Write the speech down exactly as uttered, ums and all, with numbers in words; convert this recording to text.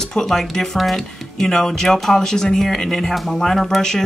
Put like different, you know, gel polishes in here and then have my liner brushes.